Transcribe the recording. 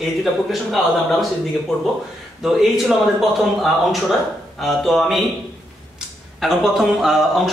এই দুটা প্রক্রিয়া সম্পর্কে আলাদা আমরা আবার শেষের দিকে পড়বো। তো এই ছিল আমাদের প্রথম অংশটা। তো আমি এখন প্রথম অংশ।